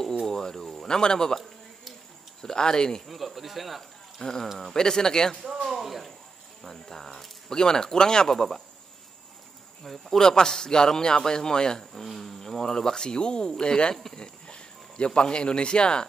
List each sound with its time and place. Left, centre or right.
0.3 s a man's voice: centre
2.4 s a man's voice: left
3.1 s speech: centre
4.2 s a man's voice: centre
5.7 s a sound: centre
6.6 s speech: centre
7.4 s a man's voice: left
9.8 s speech: centre
10.2 s a man's voice: left
12.2 s a man's voice: centre; by 16.1 s left